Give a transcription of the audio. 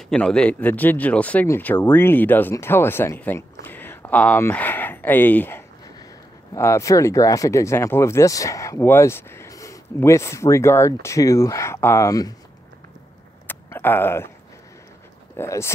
You know, the digital signature really doesn't tell us anything. A fairly graphic example of this was with regard to